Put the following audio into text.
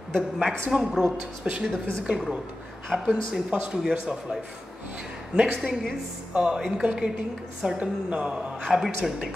The maximum growth, especially the physical growth, happens in first 2 years of life. Next thing is inculcating certain habits and tics.